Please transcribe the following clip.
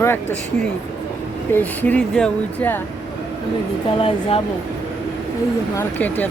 একটা সিঁড়ি, এই সিঁড়ি দিয়ে উইঠা আমি দোতলায় যাব। এই যে মার্কেটে।